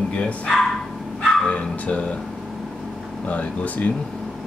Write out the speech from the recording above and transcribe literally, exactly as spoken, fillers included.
Gas, and uh, uh, it goes in.